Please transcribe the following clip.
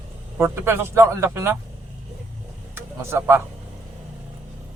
40 pesos lang, ang laki na. Masarap pa.